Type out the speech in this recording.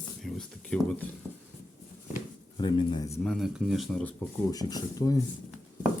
І ось такий от ремінець. З мене, звісно, розпаковщик ще той.